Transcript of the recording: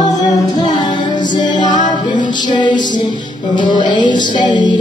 The plans that I've been chasing are always fading.